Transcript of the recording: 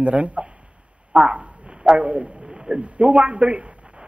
213.